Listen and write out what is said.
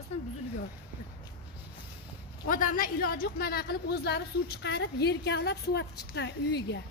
Buzilib yotibdi. Odamlar iloji yo'q, mana qilib o'zlari suv chiqarib, yer kavlab suv olib chiqqan uyiga.